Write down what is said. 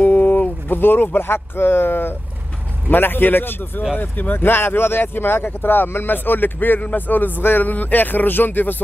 وبالظروف بالحق ما نحكي لكش. نحن في وضعيات كيما هكا ترى من المسؤول الكبير للمسؤول الصغير لآخر جندي في.